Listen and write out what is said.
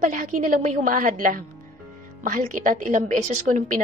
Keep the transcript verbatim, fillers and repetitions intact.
Palagi na lang may humahadlang. Mahal kita at ilang beses ko nang.